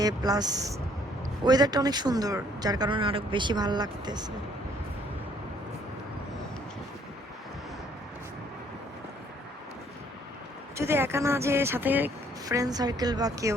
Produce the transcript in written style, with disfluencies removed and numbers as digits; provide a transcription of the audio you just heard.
Plus ওয়েদারটা অনেক সুন্দর, যার কারণে আরো বেশি ভালো লাগতেছে। যদি একা না যে সাথে ফ্রেন্ড সার্কেল বা কেউ।